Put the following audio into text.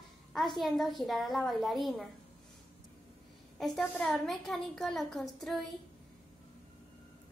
haciendo girar a la bailarina. Este operador mecánico lo construí.